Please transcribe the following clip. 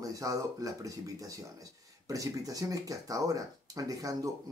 Comenzado las precipitaciones. Precipitaciones que hasta ahora han dejado